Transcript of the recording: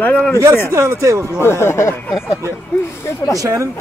I don't understand. You got to sit down at the table if you want to have. Yeah. Shannon?